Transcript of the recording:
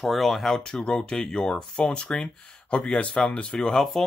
Tutorial on how to rotate your phone screen. Hope you guys found this video helpful.